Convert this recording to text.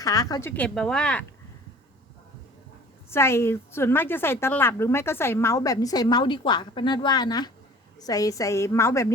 ขาเขาจะเก็บแบบว่า ใส่ส่วนมากจะใส่ตลับหรือไม่ก็ใส่เมาส์แบบนี้ใส่เมาส์ดีกว่าป้านาดว่านะ ใส่เมาส์แบบนี้